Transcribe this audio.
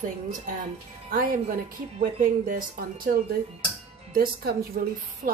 Things, and I am going to keep whipping this until this comes really fluffy.